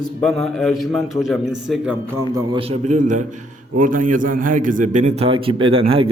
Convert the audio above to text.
Bana Ercüment Hocam Instagram kanalından ulaşabilirler. Oradan yazan herkese, beni takip eden herkese.